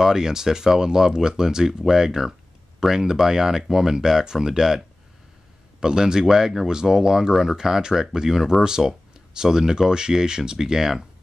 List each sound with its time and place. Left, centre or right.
0.0 s speech: centre